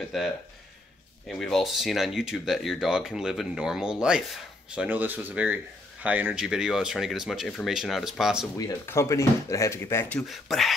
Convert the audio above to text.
That, and we've also seen on YouTube that your dog can live a normal life. So I know this was a very high energy video. I was trying to get as much information out as possible. We have company that I have to get back to, but I